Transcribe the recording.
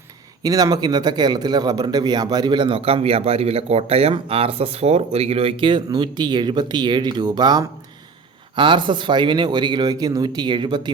ഇനി നമുക്ക് ഇന്നത്തെ കേരളത്തിലെ റബ്ബറിന്റെ വ്യാപാരി വില നോക്കാം. വ്യാപാരി വില കോട്ടയം RSS 4 ഒരു കിലോയ്ക്ക് 177 രൂപ. RSS 5-ന് ഒരു കിലോയ്ക്ക് 170.